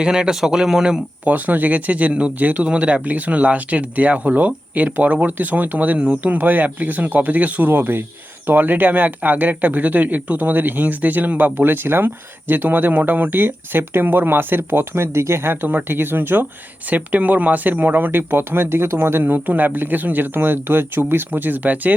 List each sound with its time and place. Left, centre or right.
0.0 s speech: centre
1.2 s speech: right
7.7 s speech: right
15.6 s speech: right
16.9 s speech: right
19.2 s speech: right